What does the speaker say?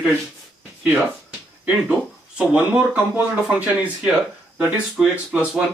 Here into, so one more composite function is here, that is 2x plus 1.